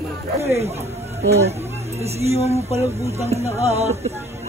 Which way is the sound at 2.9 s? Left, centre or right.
Right.